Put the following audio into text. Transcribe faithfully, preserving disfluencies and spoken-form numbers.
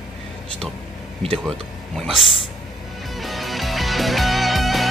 ちょっと見てこようと思います。